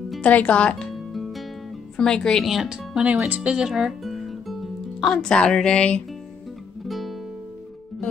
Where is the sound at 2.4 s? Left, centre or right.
Centre.